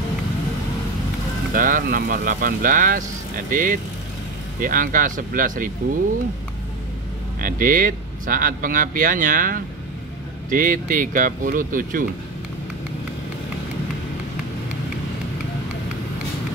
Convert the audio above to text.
Enter nomor 18, edit di angka 11.000, edit saat pengapiannya di 37.